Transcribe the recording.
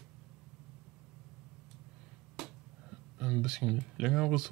Ein bisschen längeres.